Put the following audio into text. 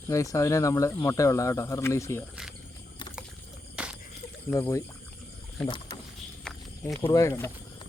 Guys, അതിനെ നമ്മൾ മുട്ടയുള്ള കേട്ടോ റിലീസ് ചെയ്യുക. എന്താ പോയി കണ്ടോ, കുറുവായ കണ്ടോ.